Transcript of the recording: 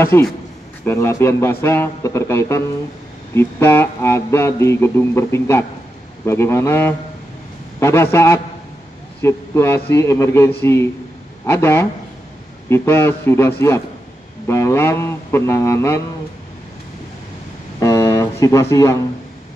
Dan latihan basah keterkaitan kita ada di gedung bertingkat. Bagaimana pada saat situasi emergensi ada, kita sudah siap dalam penanganan situasi yang